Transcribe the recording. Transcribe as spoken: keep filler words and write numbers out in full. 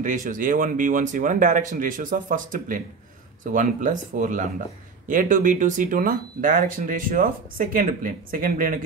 Ratios A one B one C one direction ratios of first plane. So one plus four lambda. A two B two C டூனா direction ratio of second plane. Second பிளேனுக்கு.